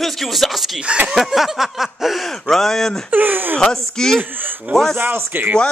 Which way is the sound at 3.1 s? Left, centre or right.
Right.